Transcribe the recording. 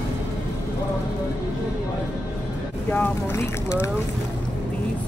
Y'all, Monique loves these.